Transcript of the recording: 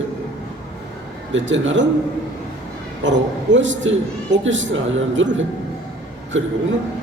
넷째 날은 바로 OST 오케스트라 연주를 했고, 그리고 오늘